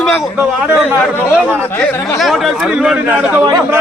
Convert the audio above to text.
వాడే ఉన్నాడు. ఓటేసి నిలబడినాడు.